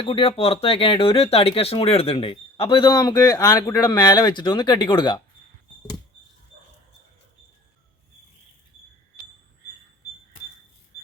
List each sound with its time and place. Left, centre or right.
0.0 s speech: left